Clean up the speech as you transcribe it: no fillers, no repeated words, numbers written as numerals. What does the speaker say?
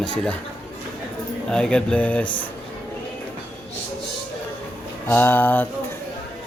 Na sila. Hi, God bless. At